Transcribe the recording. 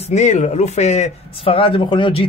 ניל, אלוף ספרד למכוניות.